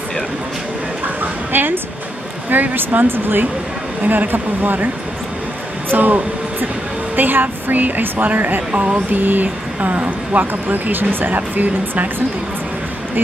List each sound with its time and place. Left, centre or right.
1.0 s a sound: right
2.5 s a woman's voice: right
5.9 s a woman's voice: right